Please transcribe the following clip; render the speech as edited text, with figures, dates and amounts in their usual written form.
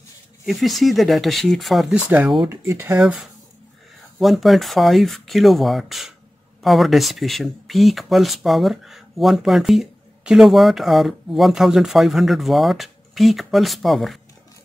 If you see the data sheet for this diode, it have 1.5 kilowatt power dissipation, peak pulse power 1.3 kilowatt or 1500 watt peak pulse power.